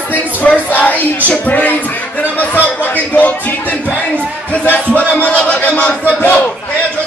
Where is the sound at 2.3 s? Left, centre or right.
Left.